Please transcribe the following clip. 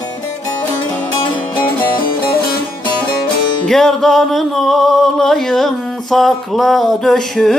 Gerdanın olayım, sakla döşünde.